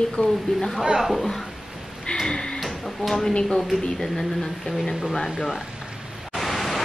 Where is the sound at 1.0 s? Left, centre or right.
Centre.